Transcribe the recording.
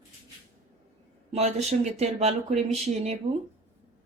ময়দার সঙ্গে তেল ভালো করে মিশিয়ে নেব।